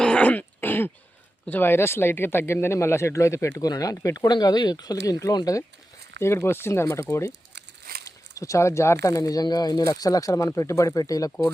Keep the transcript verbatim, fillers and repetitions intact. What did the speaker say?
కొంచెం వైరస్ లైట్గా తగ్గిందని మళ్ళీ షెడ్లో అయితే పెట్టుకున్నాను. అంటే పెట్టుకోవడం కాదు, యాక్చువల్గా ఇంట్లో ఉంటుంది, ఇక్కడికి వచ్చింది అనమాట కోడి. సో చాలా జాగ్రత్త అండి నిజంగా. ఎన్ని లక్షల లక్షలు మనం పెట్టుబడి పెట్టి ఇలా కోడి.